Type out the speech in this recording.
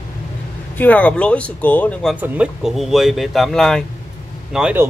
Khi vào gặp lỗi sự cố liên quan phần mic của Huawei P8 Lite, nói đầu.